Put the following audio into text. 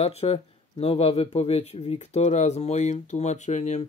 Nowa wypowiedź Wiktora z moim tłumaczeniem.